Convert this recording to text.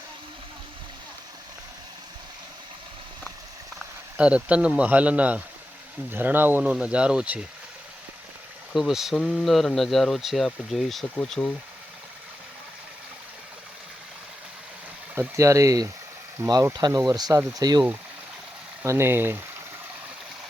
આ રતન મહાલના ઝરણાઓનો નજારો છે. ખૂબ સુંદર નજારો છે, આપ જોઈ શકો છો. અત્યારે માવઠાનો વરસાદ થયો અને.